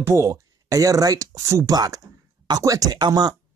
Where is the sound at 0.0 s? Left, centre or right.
Right.